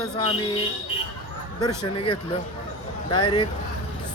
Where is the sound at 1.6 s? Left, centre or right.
Centre.